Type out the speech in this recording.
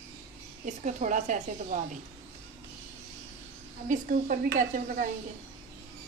इसको थोड़ा सा ऐसे दबा दें। अब इसके ऊपर भी केचप लगाएंगे।